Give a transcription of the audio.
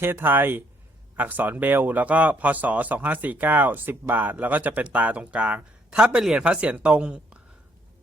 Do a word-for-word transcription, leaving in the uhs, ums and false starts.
เทศไทย อักษรเบล แล้วก็พศ สองห้าสี่เก้า สิบ บาท แล้วก็จะเป็นตาตรงกลาง ถ้าเป็นเหรียญพระเศียรตรง